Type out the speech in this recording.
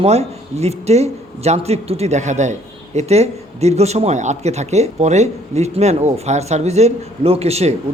সময় লিফটে যান্ত্রিক ত্রুটি দেখা দেয়। এতে দীর্ঘ সময় আটকে থাকে। পরে লিফটম্যান ও ফায়ার সার্ভিসের লোক এসে।